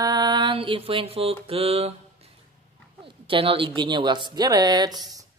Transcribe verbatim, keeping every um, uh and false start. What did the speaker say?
Info-info ke channel I G-nya Wells Garage.